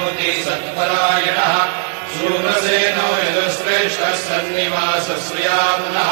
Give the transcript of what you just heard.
सत्परायणः शूरसेनो यदुश्रेष्ठः सन्निवासश्रिया पुनः।